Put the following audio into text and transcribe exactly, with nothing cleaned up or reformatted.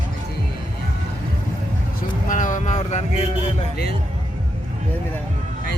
మన మా ఊరు దానికి లేదు. లేదు మీ దానికి.